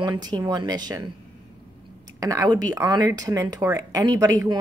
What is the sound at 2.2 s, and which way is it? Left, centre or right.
Speech, centre.